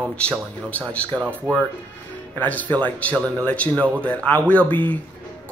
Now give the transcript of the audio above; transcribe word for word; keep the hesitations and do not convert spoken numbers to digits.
I'm chilling, you know what I'm saying? I just got off work and I just feel like chilling to let you know that I will be